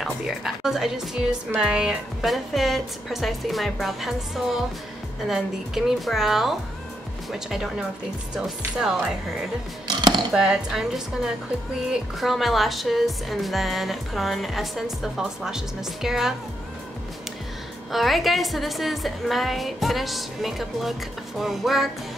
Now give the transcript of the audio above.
I'll be right back. I just used my Benefit Precisely My Brow Pencil and then the GimmeBrow, which I don't know if they still sell, I heard. But I'm just gonna quickly curl my lashes and then put on Essence, the False Lashes Mascara. Alright guys, so this is my finished makeup look for work.